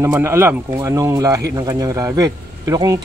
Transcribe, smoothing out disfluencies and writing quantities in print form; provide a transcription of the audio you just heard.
Naman alam kung anong lahi ng kanyang rabbit. Pero kung